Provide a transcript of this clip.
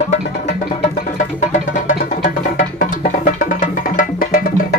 (no speech)